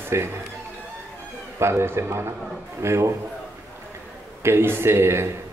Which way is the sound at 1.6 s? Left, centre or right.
Right.